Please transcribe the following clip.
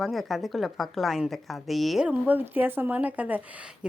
வாங்க கதைக்குள்ளே பார்க்கலாம். இந்த கதையே ரொம்ப வித்தியாசமான கதை.